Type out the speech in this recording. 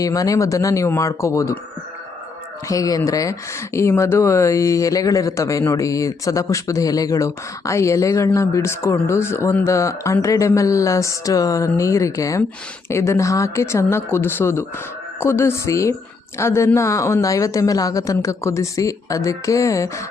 ಮನೆ ಮದ್ದನ್ನು ನೀವು ಮಾಡ್ಕೋಬೋದು. ಹೇಗೆ ಅಂದರೆ, ಈ ಎಲೆಗಳಿರ್ತವೆ ನೋಡಿ, ಸದಾಪುಷ್ಪದ ಎಲೆಗಳು, ಆ ಎಲೆಗಳನ್ನ ಬಿಡಿಸ್ಕೊಂಡು ಒಂದು 100 ml ಅಷ್ಟು ನೀರಿಗೆ ಇದನ್ನು ಹಾಕಿ ಚೆನ್ನಾಗಿ ಕುದಿಸೋದು. ಕುದಿಸಿ ಅದನ್ನು ಒಂದು 50 ml ಆಗೋ ತನಕ ಕುದಿಸಿ ಅದಕ್ಕೆ.